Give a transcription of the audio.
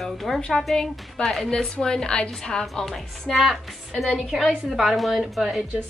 Dorm shopping. But in this one, I just have all my snacks. And then you can't really see the bottom one, but it just